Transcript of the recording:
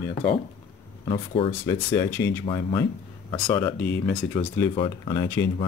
At all. And of course, let's say I change my mind. I saw that the message was delivered and I changed my